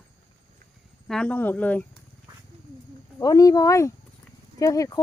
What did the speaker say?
น้ำทั้งหมดเลย โอ้นี่บอย เจอเห็ดโค